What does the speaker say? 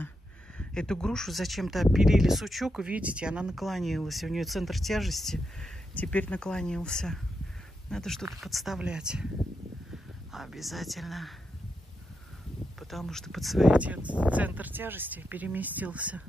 Эту грушу зачем-то опилили сучок, видите, она наклонилась. У нее центр тяжести теперь наклонился. Надо что-то подставлять. Обязательно. Потому что под свой центр тяжести переместился.